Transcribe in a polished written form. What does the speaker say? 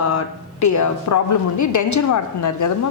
Problem ఉంది. Denture వాడుతున్నారు కదమ్మా.